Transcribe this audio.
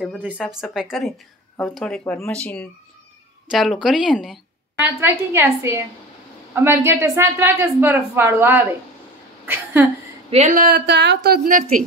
બધી સાફ સફાઈ કરી હવે થોડીક વાર મશીન ચાલુ કરીએ ને. 7 વાગી ગયા છે. અમારે ગેટે 7 વાગે જ બરફ વાળો આવે, વહેલો તો આવતો જ નથી.